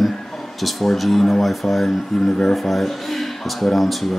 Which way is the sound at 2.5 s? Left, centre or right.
Centre.